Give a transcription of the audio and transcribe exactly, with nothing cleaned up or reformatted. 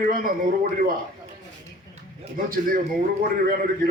രൂപ, നൂറ് കോടി രൂപ. ഒന്ന് ചിന്തിക്കുക, നൂറ് കോടി രൂപയാണ് ഒരു കിലോ.